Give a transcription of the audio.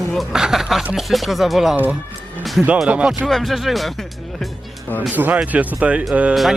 Aż mnie wszystko zabolało. Dobra, Poczułem, że żyłem. Słuchajcie, jest tutaj.